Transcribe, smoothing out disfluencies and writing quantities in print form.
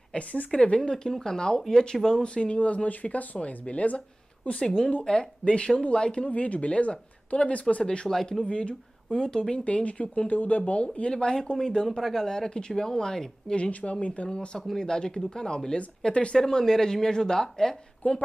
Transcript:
É se inscrevendo aqui no canal e ativando o sininho das notificações, beleza? O segundo é deixando o like no vídeo, beleza? Toda vez que você deixa o like no vídeo, o YouTube entende que o conteúdo é bom e ele vai recomendando para a galera que estiver online. E a gente vai aumentando nossa comunidade aqui do canal, beleza? E a terceira maneira de me ajudar é compartilhando.